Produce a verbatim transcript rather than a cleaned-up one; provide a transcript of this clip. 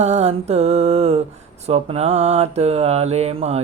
स्वप्नात आले.